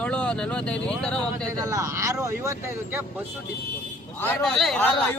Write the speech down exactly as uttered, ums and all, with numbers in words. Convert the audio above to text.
ಏಳು ನಲ್ವತ್ತೈದು ಈ ತರ ಹೋಗ್ತಾ ಇದೆ. ಆರು ಐವತ್ತೈದಕ್ಕೆ ಬಸ್ಸು. ಆರು.